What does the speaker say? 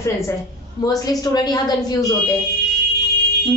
Difference है, mostly student यहाँ confuse होते हैं।